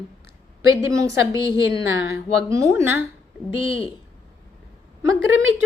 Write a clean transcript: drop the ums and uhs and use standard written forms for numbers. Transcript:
Pwede mong sabihin na wag muna, di magremedyo.